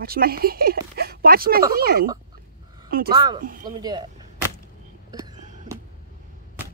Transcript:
Watch my hand. Watch my hand. Mom, let me do it.